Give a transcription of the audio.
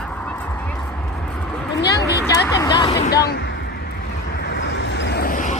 Bun nyangv ndie jauv jangx ndorngh jangx ndorngh.